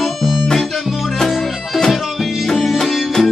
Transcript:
Ni temores, quiero vivir.